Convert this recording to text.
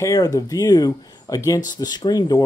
The view against the screen door.